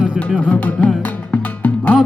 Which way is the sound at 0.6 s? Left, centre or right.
Left.